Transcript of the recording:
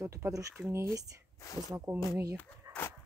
Вот у подружки у меня есть, у знакомой ее.